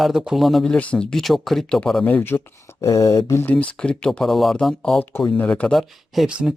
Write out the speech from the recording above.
Kullanabilirsiniz. Birçok kripto para mevcut. Bildiğimiz kripto paralardan altcoin'lere kadar hepsini.